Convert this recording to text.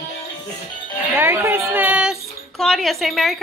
Merry Christmas. Claudia, say Merry Christmas.